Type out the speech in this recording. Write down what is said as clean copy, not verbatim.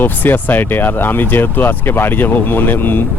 তপসিয়ার সাইডে। আর আমি যেহেতু আজকে বাড়ি যাব, মনে